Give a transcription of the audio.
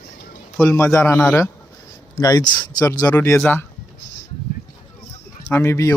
फुल मजा राहणार गाईज. जरूर ये जा, आम्ही बी येऊ.